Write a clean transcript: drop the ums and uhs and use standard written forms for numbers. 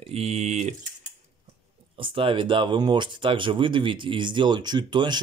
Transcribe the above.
и ставить, да, вы можете также выдавить и сделать чуть тоньше.